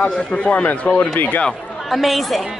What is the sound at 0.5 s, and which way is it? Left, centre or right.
Speech, left.